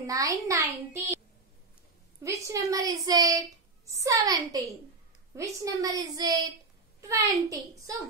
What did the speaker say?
9 19. Which number is it? 17. Which number is it? 20. So